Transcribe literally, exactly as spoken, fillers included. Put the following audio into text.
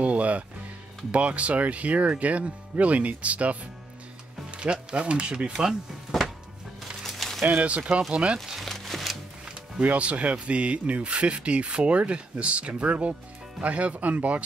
Uh, box art here again, really neat stuff. Yeah, that one should be fun. And as a compliment, we also have the new fifty Ford. This is convertible. I have unboxed